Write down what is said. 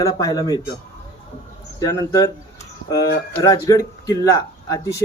पाहायला मिळतं. त्यानंतर राजगड किल्ला अतिशय.